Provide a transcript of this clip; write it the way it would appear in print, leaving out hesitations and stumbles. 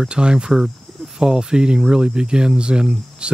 Time for fall feeding really begins in